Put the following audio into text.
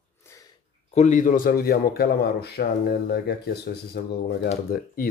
Con l'idolo salutiamo Calamaro Channel che ha chiesto di essere salutato una card.